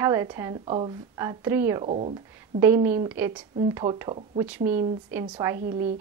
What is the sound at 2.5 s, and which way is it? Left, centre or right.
Speech, centre.